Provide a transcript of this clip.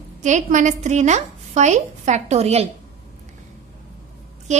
8 minus 3னா 5 factorial.